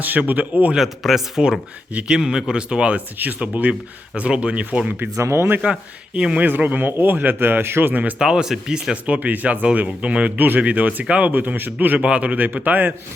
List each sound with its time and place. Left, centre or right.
0.0 s speech: right
0.7 s speech: centre; by 4.9 s right
5.1 s speech: right
6.1 s speech: centre
6.4 s speech: right
8.2 s speech: centre; by 11.9 s right
11.9 s speech: centre